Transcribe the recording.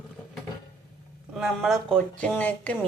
നമ്മളെ കൊച്ചുങ്ങൾക്ക്.